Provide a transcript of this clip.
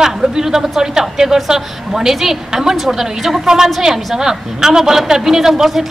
हाम्रो विरुद्धमा चरित्र हत्या गर्छ भने चाहिँ हामी पनि छोड्दैनौँ। हिजोको प्रमाण छ नि हामीसँग। आमा बलात्कार विनयजङ बस्नेत।